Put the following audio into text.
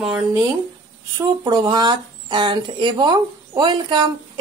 Morning, সুপ্রভাত, and এবং welcome.